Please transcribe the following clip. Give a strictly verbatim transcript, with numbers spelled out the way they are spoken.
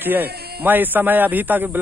देखिए मैं इस समय अभी तक।